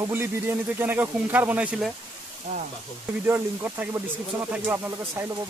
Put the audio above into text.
বাহুবলী বিৰিয়ানীটো কেনেকৈ খুংখাৰ বনাইছিলে, ভিডিঅ'ৰ লিংকত থাকিব, ডিছক্ৰিপশ্যনত থাকিব, আপোনালোকে চাই ল'ব।